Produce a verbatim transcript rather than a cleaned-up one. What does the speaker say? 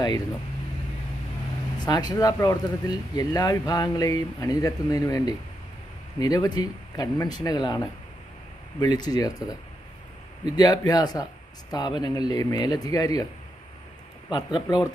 ആയിരുന്നു. സാക്ഷരതാ പ്രവർത്തനത്തിൽ എല്ലാ വിഭാഗങ്ങളെയും അണിനിരത്തുന്നതിനു വേണ്ടി നിരവധി കൺവെൻഷനുകളാണ് വിളിച്ചു ചേർത്തത്. വിദ്യാഭ്യാസ സ്ഥാപനങ്ങളിലെ മേലധികാരികൾ, പത്രപ്രവർത്തകർ.